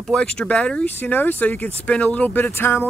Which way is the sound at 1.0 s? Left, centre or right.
Left.